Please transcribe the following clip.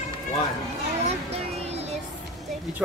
One. I want the realistic. Which